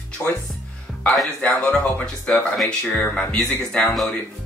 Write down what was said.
choice. I just download a whole bunch of stuff. I make sure my music is downloaded.